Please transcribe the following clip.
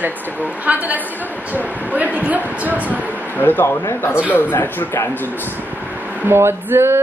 Let's go. हाँ तो let's take a picture. Oh, you're taking a picture, sorry. अरे तो आओ ना, तारो natural candles. Model.